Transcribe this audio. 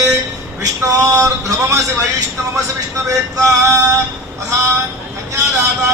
విష్ణోర్ధ్రువమసి వైష్ణవమసి విష్ణువేత్వా అథ కన్యాదాత.